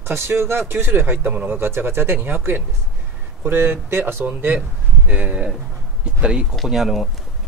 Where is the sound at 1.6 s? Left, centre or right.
Right.